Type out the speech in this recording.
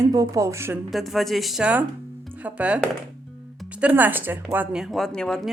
Rainbow Potion, D20, HP. 14, ładnie, ładnie, ładnie.